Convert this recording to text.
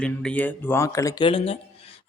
துவாக்களை கேளுங்க.